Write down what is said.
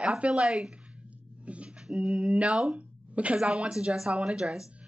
I feel like no, because I want to dress how I want to dress.